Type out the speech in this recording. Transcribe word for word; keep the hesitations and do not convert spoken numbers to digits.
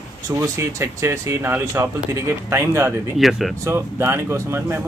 చూసి చెక్ చేసి నాలుగు షాపులు తిరిగే టైం కాదు ఇది. Yes sir. So దానికోసమని మేము.